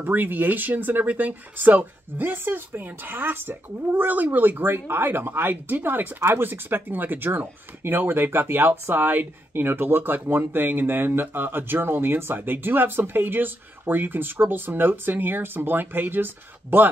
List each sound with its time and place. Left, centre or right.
0.0 s speech: right